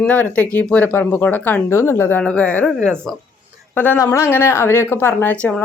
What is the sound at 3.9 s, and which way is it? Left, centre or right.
Speech, left.